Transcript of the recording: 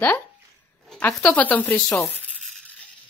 Да? А кто потом пришел?